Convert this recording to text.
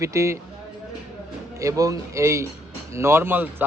এবং এই নর্মাল।